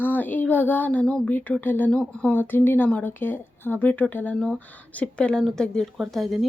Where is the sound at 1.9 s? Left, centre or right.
Centre.